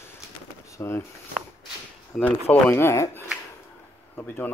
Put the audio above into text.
So, and then following that, I'll be doing